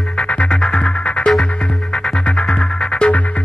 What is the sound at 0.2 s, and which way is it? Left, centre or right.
Music, left.